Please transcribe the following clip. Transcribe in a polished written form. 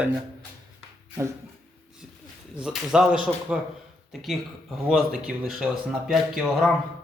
Залишок таких гвоздиків лишилося на 5 кг.